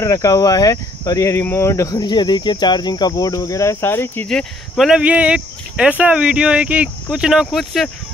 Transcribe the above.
रखा हुआ है और ये रिमोट और ये देखिए चार्जिंग का बोर्ड वगैरह है, सारी चीज़ें। मतलब ये एक ऐसा वीडियो है कि कुछ ना कुछ।